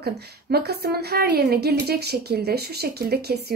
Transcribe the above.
Bakın makasımın her yerine gelecek şekilde şu şekilde kesiyorum.